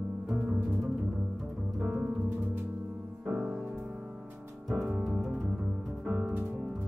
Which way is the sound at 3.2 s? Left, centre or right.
Centre.